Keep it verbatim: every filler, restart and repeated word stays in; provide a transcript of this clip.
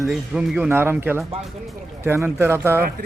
Room घेऊन आराम केला. त्यानंतर आता.